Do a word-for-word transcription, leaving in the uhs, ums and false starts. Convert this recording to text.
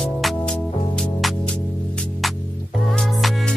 (no speech)